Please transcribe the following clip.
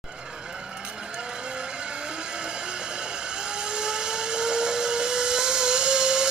(no speech)